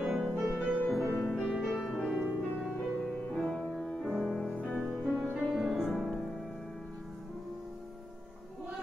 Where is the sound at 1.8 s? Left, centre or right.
Centre.